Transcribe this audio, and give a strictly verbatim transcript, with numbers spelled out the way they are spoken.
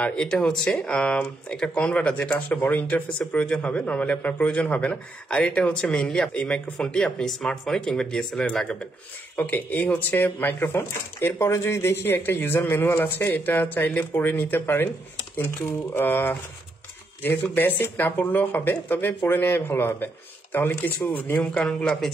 আর এটা হচ্ছে একটা কনভার্টার, যেটা আসলে বড় ইন্টারফেসের প্রয়োজন হবে, নর্মালি আপনার প্রয়োজন হবে না। আর এটা হচ্ছে মেইনলি এই মাইক্রোফোনটি আপনি স্মার্টফোনে কিংবা ডিএসএলআর লাগাবেন। ওকে, এই হচ্ছে মাইক্রোফোন। এরপরে যদি দেখি একটা ইউজার ম্যানুয়াল আছে, এটা চাইলে পড়ে নিতে পারেন, কিন্তু যেহেতু বেসিক না পড়লেও হবে, তবে পড়ে নেওয়াই ভালো হবে, তাহলে কিছু নিয়ম কানুনগুলো আপনি।